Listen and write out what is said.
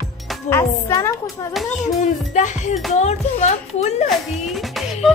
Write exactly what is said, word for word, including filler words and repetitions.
اصلا هم خوشمزه نبود. شانزده هزار تومن پول دادی؟